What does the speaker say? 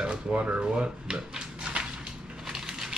That was water or what, but.